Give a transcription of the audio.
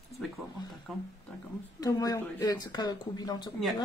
Zwykłą, o taką. Tą moją Kubiną, co kupiłaś? Nie.